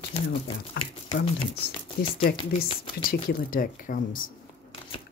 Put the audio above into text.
To know about abundance. This deck, this particular deck comes.